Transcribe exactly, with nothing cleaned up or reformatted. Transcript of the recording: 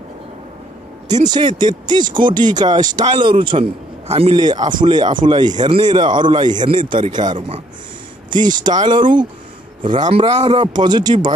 तीन सय तेत्तिस कोटीका स्टाइलहरू छन् हामीले आफूले आफूलाई हेर्ने र अरूलाई हेर्ने तरिकाहरूमा। ती स्टाइलहरू राम्रा र पोजिटिभ।